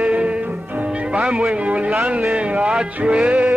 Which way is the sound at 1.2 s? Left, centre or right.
Centre.